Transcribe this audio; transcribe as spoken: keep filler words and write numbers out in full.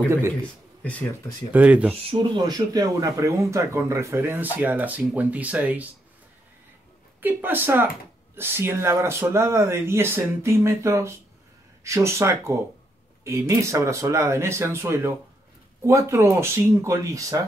Que pesques. Es cierto, es cierto. Pedrito. Zurdo, yo te hago una pregunta con referencia a la cincuenta y seis. ¿Qué pasa si en la brazolada de diez centímetros yo saco en esa brazolada, en ese anzuelo, cuatro o cinco lisas?